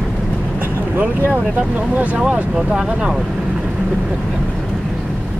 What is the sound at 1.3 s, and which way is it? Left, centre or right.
Speech, right.